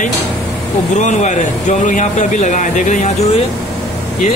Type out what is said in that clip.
वो brown wire है जो हम लोग यहाँ पे अभी लगाए हैं। देख रहे हैं यहाँ जो है ये।